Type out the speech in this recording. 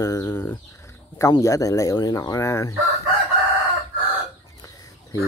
Công dở tài liệu này nọ ra. Thì.